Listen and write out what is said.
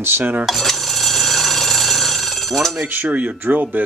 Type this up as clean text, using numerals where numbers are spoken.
Center. You want to make sure your drill bit.